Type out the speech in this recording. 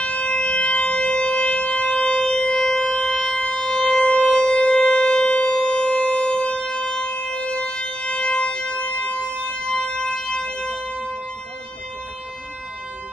(no speech)